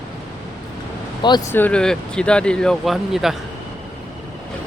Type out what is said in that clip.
버스를 기다리려고 합니다.